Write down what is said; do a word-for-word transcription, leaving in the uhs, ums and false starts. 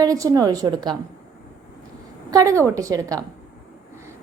വെളിച്ചെണ്ണ ഒഴിച്ചു കൊടുക്കാം. കടുക് പൊട്ടിച്ചെടുക്കാം.